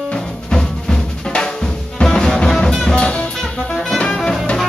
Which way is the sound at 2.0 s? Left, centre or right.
Centre.